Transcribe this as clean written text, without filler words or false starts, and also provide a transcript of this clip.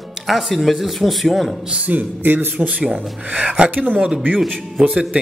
Ah, sim, mas eles funcionam? Sim, eles funcionam. Aqui no modo Build, você tem